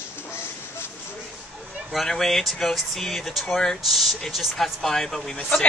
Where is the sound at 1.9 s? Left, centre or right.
Centre.